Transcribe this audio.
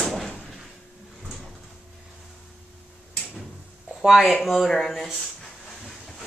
Quiet motor on this.